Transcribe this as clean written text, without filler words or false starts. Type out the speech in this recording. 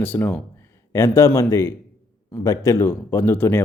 ఎంతోమంది భక్తులు పొందుతూనే.